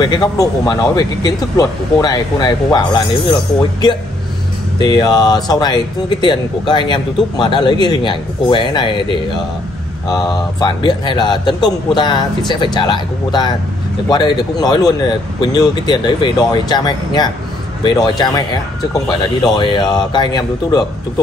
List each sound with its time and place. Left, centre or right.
0.0 s speech: centre
4.7 s speech: centre